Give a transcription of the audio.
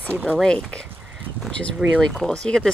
See the lake, which is really cool. So you get this